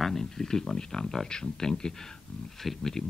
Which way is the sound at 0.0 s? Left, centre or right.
Centre.